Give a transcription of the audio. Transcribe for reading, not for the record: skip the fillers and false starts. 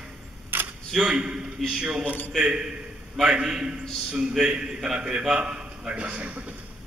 強い意志を持って前に進んでいかなければなりません。